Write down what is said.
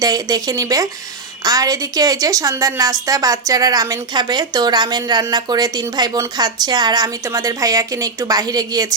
দেখে নিবে। আর এদিকে এই যে সন্ধ্যার নাস্তা, বাচ্চারা রামেন খাবে, তো রামেন রান্না করে তিন ভাই বোন খাচ্ছে। আর আমি তোমাদের ভাইয়াকে নিয়ে একটু বাহিরে গিয়েছি।